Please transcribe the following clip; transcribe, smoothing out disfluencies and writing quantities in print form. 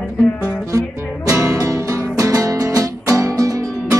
(no speech)